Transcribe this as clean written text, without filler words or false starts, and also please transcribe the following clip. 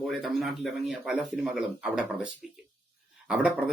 പോലെ തമിഴ്നാട്ടിലിറങ്ങിയ പല സിനിമകളും അവിടെ പ്രദർശിപ്പിക്കും. അവിടെ.